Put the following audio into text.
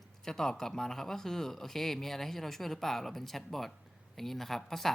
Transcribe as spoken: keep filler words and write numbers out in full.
จะตอบกลับมานะครับ ก็คือ โอเค มีอะไรให้เราช่วยหรือเปล่า เราเป็นแชทบอทอย่างนี้นะครับ ภาษา